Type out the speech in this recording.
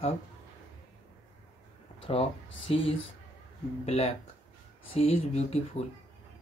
अब through she is black, she is beautiful.